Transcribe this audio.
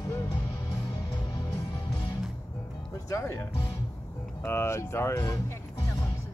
Where's Daria? Daria.